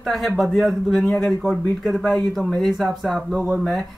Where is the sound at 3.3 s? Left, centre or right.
Right.